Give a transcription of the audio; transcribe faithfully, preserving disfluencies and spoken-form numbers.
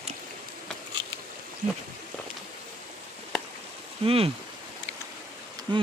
Hmm.